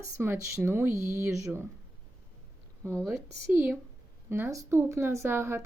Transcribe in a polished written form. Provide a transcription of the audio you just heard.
Смачну їжу. Молодці. Наступна загадка.